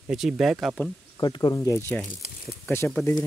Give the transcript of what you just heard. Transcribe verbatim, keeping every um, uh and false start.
याची बॅक आपण कट करून घ्यायची आहे. तर कशा पद्धतीने.